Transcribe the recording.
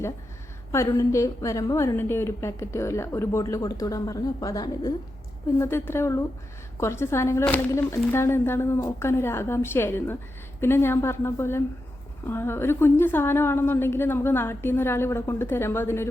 അപ്പോൾ അരുണിന്റെ വരുമ്പോൾ അരുണിന്റെ ഒരു പാക്കറ്റ് അല്ല ഒരു ബോട്ടിൽ കൊടുത്തു വിടാൻ പറഞ്ഞു. അപ്പോൾ അതാണിത്. അപ്പോൾ ഇന്നത്തെ ഇത്രയേ ഉള്ളൂ. കുറച്ച് സാധനങ്ങളേ ഉള്ളെങ്കിലും എന്താണെന്ന് നോക്കാനൊരു ആകാംക്ഷയായിരുന്നു. പിന്നെ ഞാൻ പറഞ്ഞ പോലെ ഒരു കുഞ്ഞു സാധനമാണെന്നുണ്ടെങ്കിൽ നമുക്ക് നാട്ടിൽ നിന്ന് ഒരാൾ ഇവിടെ കൊണ്ട് തരുമ്പോൾ അതിനൊരു